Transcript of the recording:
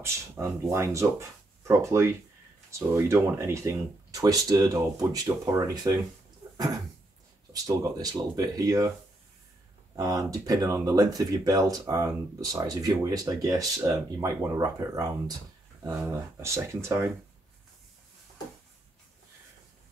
And lines up properly, so you don't want anything twisted or bunched up or anything. I've still got this little bit here, and depending on the length of your belt and the size of your waist, I guess, you might want to wrap it around a second time.